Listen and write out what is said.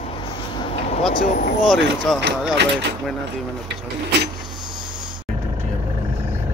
पछि ओभर हिउँछ अब एक महिना 2 महिना पछाडि। ड्युटी अब।